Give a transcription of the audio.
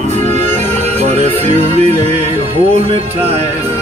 But if you really hold me tight,